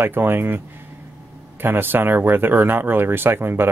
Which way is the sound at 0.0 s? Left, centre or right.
Right.